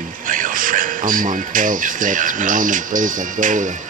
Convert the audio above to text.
I'm on 12 steps, one place I go to.